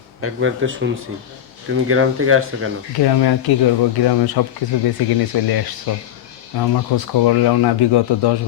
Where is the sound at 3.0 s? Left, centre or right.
Left.